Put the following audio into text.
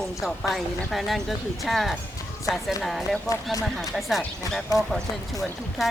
งต่อไปนะคะ นั่นก็คือชาติศาสนาแล้วก็พระมหากษัตริย์นะคะ ก็ขอเชิญชวนทุกท่าน